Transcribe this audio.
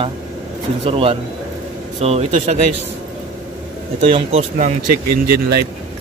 Sensor 1. So ito siya guys. Ito yung cause ng check engine light.